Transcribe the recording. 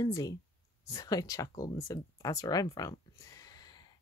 Lindsay. So I chuckled and said, that's where I'm from.